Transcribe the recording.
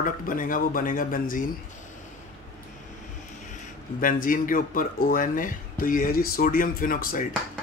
Product बनेगा वो बनेगा बेंजीन। बेंजीन के ऊपर ONA, तो ये है जी सोडियम फिनॉक्साइड।